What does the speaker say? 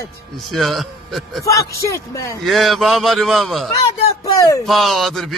You see? Fuck shit, man. Yeah, mama the mama. Pas de paix. Power to the people.